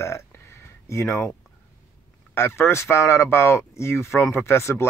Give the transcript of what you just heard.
That. You know, I first found out about you from Professor Black.